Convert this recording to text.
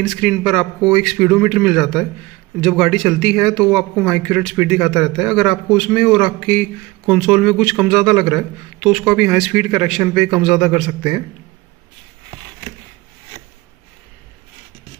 Screen पर आपको एक स्पीडोमीटर मिल जाता है। जब गाड़ी चलती है तो वो आपको वहाँ एक्यूरेट स्पीड दिखाता रहता है। अगर आपको उसमें और आपकी कंसोल में कुछ कम ज़्यादा लग रहा है तो उसको आप यहाँ स्पीड करेक्शन पे कम ज़्यादा कर सकते हैं।